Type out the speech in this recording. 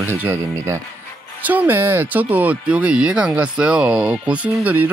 해줘야 됩니다. 처음에 저도 이게 이해가 안 갔어요. 고수님들이.